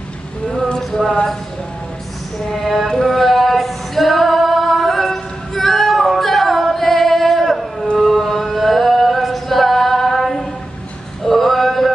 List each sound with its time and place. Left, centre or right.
0.5 s a sound: left
2.5 s music: centre
2.9 s female singing: centre
8.0 s singing: centre
11.2 s male singing: centre